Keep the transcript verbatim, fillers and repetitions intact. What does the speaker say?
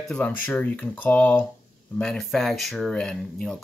I'm sure you can call the manufacturer and, you know,